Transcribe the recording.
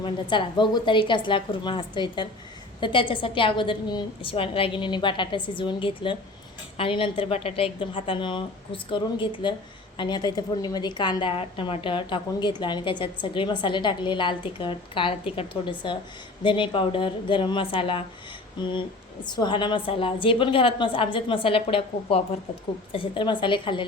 म्हणलं चला बघू तरी कसला खुर्मा असतोय. तर तर त्याच्यासाठी अगोदर मी शिवानी रागिणीने बटाटा शिजवून घेतलं आणि नंतर बटाटा एकदम हातानं कुस्करून घेतलं आणि आता इथं फोडणीमध्ये कांदा, टमाटर टाकून घेतलं आणि त्याच्यात सगळे मसाले टाकले, लाल तिखट, काळं तिखट, थोडंसं धने पावडर, गरम मसाला, सुहाना मसाला, जे पण घरात आमच्यात मसाल्यापुड्या खूप वापरतात खूप. तसे तर मसाले खाल्लेले.